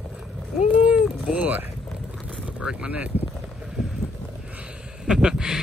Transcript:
Ooh, boy. I'll break my neck.